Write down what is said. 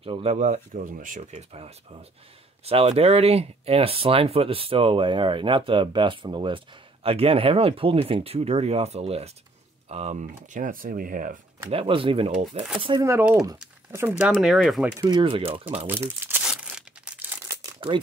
So that goes in the showcase pile, I suppose. Solidarity and a Slimefoot the Stowaway. All right, not the best from the list. Again, haven't really pulled anything too dirty off the list. Cannot say we have. And that wasn't even old. That's not even that old. That's from Dominaria from like 2 years ago. Come on, Wizards. Great.